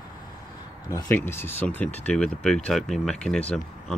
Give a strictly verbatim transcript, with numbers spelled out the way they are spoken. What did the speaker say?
And I think this is something to do with the boot opening mechanism. I'm